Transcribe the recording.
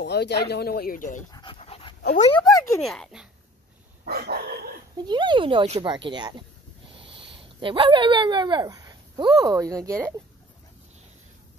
I don't know what you're doing. Oh, where are you barking at? You don't even know what you're barking at. Say, row, row, row, row, row. Ooh, you gonna get it?